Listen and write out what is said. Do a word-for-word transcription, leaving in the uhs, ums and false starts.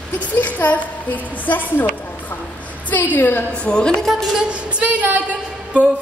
Dit vliegtuig heeft zes nooduitgangen. Twee deuren voor in de cabine, twee luiken boven.